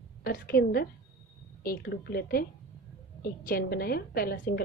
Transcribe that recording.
और इसके अंदर एक लूप लेते हैं, एक चैन बनाया, पहला सिंगल।